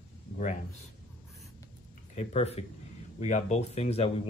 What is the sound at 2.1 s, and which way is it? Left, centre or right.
Speech, left.